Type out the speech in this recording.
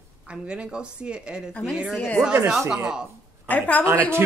I'm gonna go see it at a theater that sells alcohol. I probably